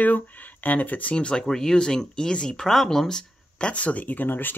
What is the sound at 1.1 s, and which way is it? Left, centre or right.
Speech, centre.